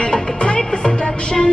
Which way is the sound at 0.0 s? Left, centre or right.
Left.